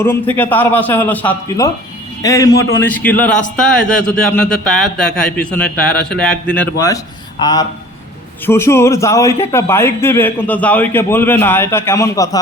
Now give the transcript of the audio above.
Showroom থেকে তার বাসা হলো 7 কিলো, এই মোট 19 কিলো রাস্তা। এই যে যদি আপনাদের টায়ার দেখায়, পিছনের টায়ার আসলে একদিনের বয়স। আর শ্বশুর জাওয়াইকে একটা বাইক দিবে, কিন্তু জাওয়াইকে বলবে না, এটা কেমন কথা?